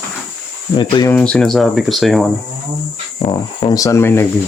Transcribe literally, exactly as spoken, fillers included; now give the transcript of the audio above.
Ito yung sinasabi ko sa iyo ano. Oh, kung saan may nag